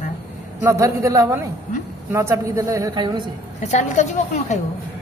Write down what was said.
ନ ଧରିକି ଦେଲେ ହବନି? ନ ଚାପିକି ଦେଲେ ସେ ଖାଇବନି? ସେ ଚାଲି ତ ଯିବ, କ'ଣ ଖାଇବ?